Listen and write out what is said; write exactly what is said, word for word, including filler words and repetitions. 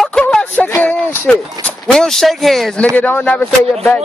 Fuck all that shaking hands shit. We don't shake hands, nigga. Don't never say your back.